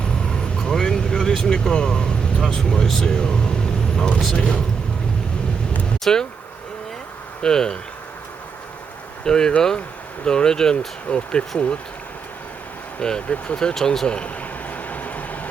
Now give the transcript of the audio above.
거인들이 어디 있습니까? 다 숨어 있어요. 나왔어요. 있어요? 예. 여기가 The Legend of Bigfoot. 예, 빅풋의 전설.